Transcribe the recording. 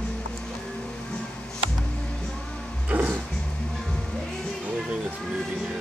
The only thing that's moving here.